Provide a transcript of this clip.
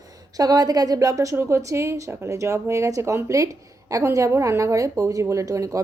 সকাল থেকে আজকে ব্লগটা শুরু করছি। সকালে জব হয়ে গেছে কমপ্লিট, এখন যাব রান্নাঘরে। পৌজি বলে একটুখানি।